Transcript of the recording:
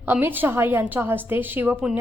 अमित शहा यांच्या हस्ते शिवपुण्य.